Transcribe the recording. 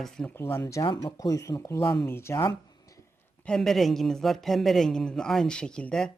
Mavisini kullanacağım. Koyusunu kullanmayacağım. Pembe rengimiz var. Pembe rengimizin aynı şekilde.